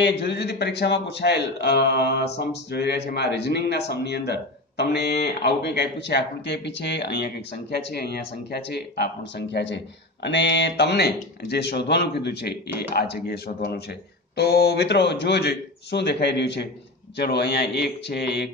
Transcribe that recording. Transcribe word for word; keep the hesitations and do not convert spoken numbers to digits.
જુદી જુદી પરીક્ષામાં પૂછાયેલ સમ્સ જોઈ રહ્યા છે. એમાં રિઝનિંગના સમની અંદર તમને આવું કંઈક આપ્યું છે, આકૃતિ આપી છે, અહીંયા કંઈક સંખ્યા છે, અહીંયા સંખ્યા છે, આ પણ સંખ્યા છે, અને તમને જે શોધવાનું કીધું છે એ આ જગ્યાએ શોધવાનું છે. તો મિત્રો, જુઓ જોઈએ શું દેખાઈ રહ્યું છે. ચલો, અહીંયા એક છે, એક.